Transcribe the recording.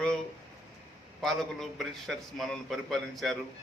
పాలకులు బ్రిటిషర్స్ మనల్ని పరిపాలించారు.